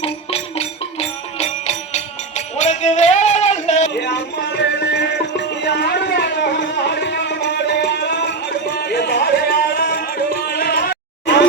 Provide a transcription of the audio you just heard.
உனக்கு வேலை.